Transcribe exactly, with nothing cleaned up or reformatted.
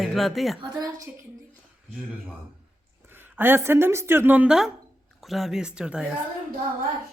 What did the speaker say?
Zayıfladı ya. Fotoğraf çekindik. Peçete götür bana. Ayaz, sen de mi istiyordun ondan? Kurabiye istiyordu Ayaz. Ben alırım, daha var.